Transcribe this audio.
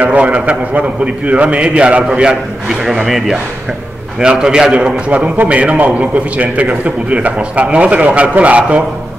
Avrò in realtà consumato un po' di più della media, l'altro viaggio, visto che è una media, nell'altro viaggio avrò consumato un po' meno, ma uso un coefficiente che a questo punto diventa costante. Una volta che l'ho calcolato,